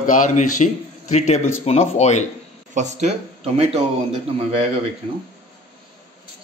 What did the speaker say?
Garnishing 3 tablespoon of oil. First tomato வந்துட்டு நம்ம வேக வைக்கணும்.